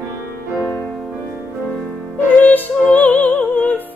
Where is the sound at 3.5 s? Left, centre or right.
Left.